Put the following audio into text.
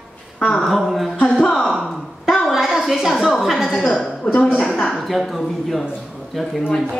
啊，很痛啊，很痛。当我来到学校的时候，我看到这个，我就会想到。我家隔壁就，我家前面。